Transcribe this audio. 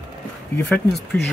Wie gefällt mir das Peugeot?